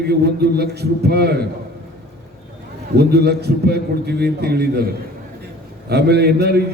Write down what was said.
1 ಲಕ್ಷ ರೂಪಾಯಿ, 1 ಲಕ್ಷ ರೂಪಾಯಿ ಕೊಡ್ತೀವಿ ಅಂತ ಹೇಳಿದ್ದಾರೆ. ಆಮೇಲೆ NREG.